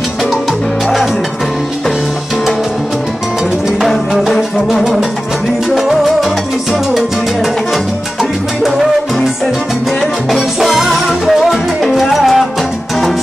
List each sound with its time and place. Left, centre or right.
3.8 s music: centre
5.8 s salsa music: centre
10.6 s music: centre